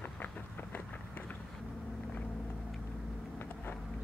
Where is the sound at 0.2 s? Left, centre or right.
Left.